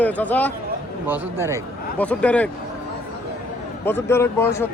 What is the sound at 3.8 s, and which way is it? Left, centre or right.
Speech, centre.